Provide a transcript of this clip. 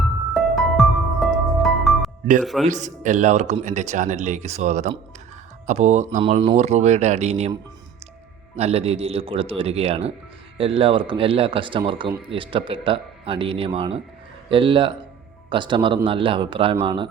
Dear friends, എല്ലാവർക്കും എന്റെ ചാനലിലേക്ക് സ്വാഗതം. അപ്പോൾ നമ്മൾ 100 രൂപയുടെ അഡീനിയം നല്ല രീതിയിൽ കൊടുത്തു വരികയാണ്. എല്ലാവർക്കും, എല്ലാ കസ്റ്റമർക്കും ഇഷ്ടപ്പെട്ട അഡീനിയമാണ്. എല്ലാ കസ്റ്റമറും നല്ല അഭിപ്രായമാണ്.